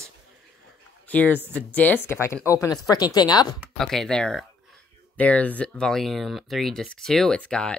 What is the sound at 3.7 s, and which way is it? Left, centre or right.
Speech, centre.